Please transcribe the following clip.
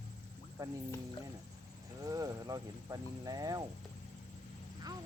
ปลานิลมีไหมเนี่ยเออ เราเห็นปลานิลแล้ว เอา